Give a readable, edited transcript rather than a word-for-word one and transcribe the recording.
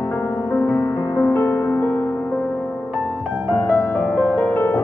(no speech)